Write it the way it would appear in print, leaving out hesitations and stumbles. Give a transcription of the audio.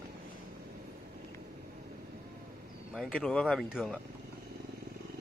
Máy kết nối wifi bình thường ạ.